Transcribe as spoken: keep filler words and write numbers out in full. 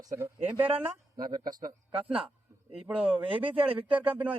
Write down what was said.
ఏం పేరన్నా? నా పేరు కృష్ణ. కస్నా. ఇప్పుడు ABC Victor company.